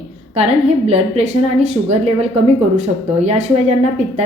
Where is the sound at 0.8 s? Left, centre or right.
Right.